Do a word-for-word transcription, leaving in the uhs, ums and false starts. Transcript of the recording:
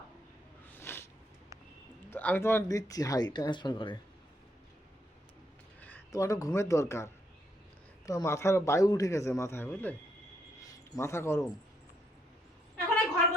আমি তোমার দিচ্ছি হাই ট্রান্সফার করে। তোমার একটা ঘুমের দরকার, তোমার মাথার বায়ু উঠে গেছে মাথায়, বুঝলে? মাথা গরম। এখন এই ঘর।